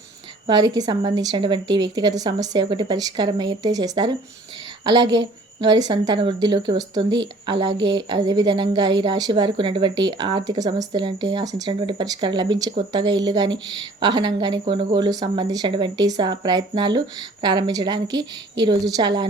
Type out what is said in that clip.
వారికి సంబంధించినటువంటి వ్యక్తిగత సమస్య ఒకటి పరిష్కారం అయితే చేస్తారు. అలాగే వారి సంతాన వృద్ధిలోకి వస్తుంది. అలాగే అదేవిధంగా ఈ రాశి వారికి ఉన్నటువంటి ఆర్థిక సమస్యలు అంటే ఆశించినటువంటి పరిష్కారం లభించి కొత్తగా ఇల్లు కానీ వాహనం కానీ కొనుగోలు సంబంధించినటువంటి ప్రయత్నాలు ప్రారంభించడానికి ఈరోజు చాలా.